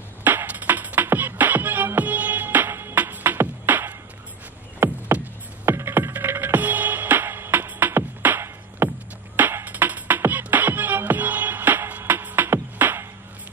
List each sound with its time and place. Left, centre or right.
0.2 s music: right
4.7 s a sound: right
5.8 s music: right